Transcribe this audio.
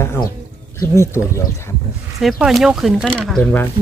เอ้าคือมีตัวเดียวถามเพิ่น ใส่พ่อยกขึ้นก็นะคะ เพิ่นว่า